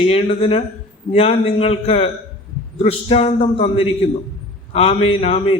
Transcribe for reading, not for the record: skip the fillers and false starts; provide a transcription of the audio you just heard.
ചെയ്യേണ്ടതിന് ഞാൻ നിങ്ങൾക്ക് ദൃഷ്ടാന്തം തന്നിരിക്കുന്നു. ആമേൻ, ആമേൻ.